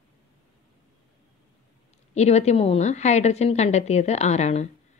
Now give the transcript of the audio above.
23. Hydrogen കണ്ടെത്തിയത് ആരാണ്?